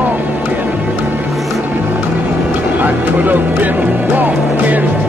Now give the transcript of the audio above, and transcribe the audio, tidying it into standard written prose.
I could have been walking.